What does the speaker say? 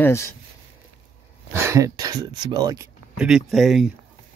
This, it doesn't smell like anything.